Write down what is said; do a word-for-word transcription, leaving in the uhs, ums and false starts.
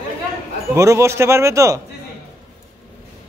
গরু বসতে পারবে তো?